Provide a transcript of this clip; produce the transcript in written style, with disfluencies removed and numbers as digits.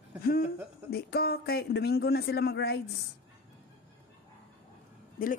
Di ko kay Domingo na sila mag-rides. Dili.